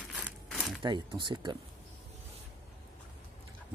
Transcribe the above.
Mas tá aí, estão secando.